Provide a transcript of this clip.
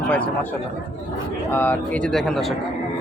পাইছে মাশাআল্লাহ। আর এই যে দেখেন দর্শক।